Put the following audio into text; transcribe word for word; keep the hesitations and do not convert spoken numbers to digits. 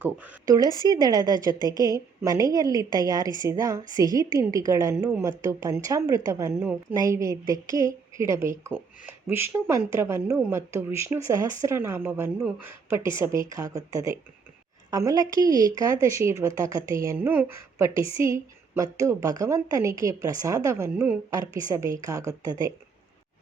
ತುಳಸಿ ದಳದ ಜೊತೆಗೆ ಮನೆಯಲ್ಲಿ ತಯಾರಿಸಿದ ಸಿಹಿ ತಿಂಡಿಗಳನ್ನು ಮತ್ತು ಪಂಚಾಮೃತವನ್ನು ನೈವೇದ್ಯಕ್ಕೆ ಇಡಬೇಕು. ವಿಷ್ಣು ಮಂತ್ರವನ್ನು ಮತ್ತು ವಿಷ್ಣು ಸಹಸ್ರನಾಮವನ್ನು ಪಠಿಸಬೇಕಾಗುತ್ತದೆ. ಅಮಲಕಿ ಏಕಾದಶಿ ವ್ರತ ಕಥೆಯನ್ನು ಪಠಿಸಿ ಮತ್ತು ಭಗವಂತನಿಗೆ ಪ್ರಸಾದವನ್ನು ಅರ್ಪಿಸಬೇಕಾಗುತ್ತದೆ.